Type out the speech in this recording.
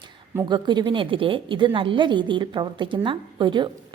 മുഖക്കുരുവിനെതിരെ ഇത് നല്ല രീതിയിൽ പ്രവർത്തിക്കുന്ന ഒരു